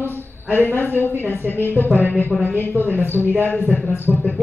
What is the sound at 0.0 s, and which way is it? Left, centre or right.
A woman's voice, left.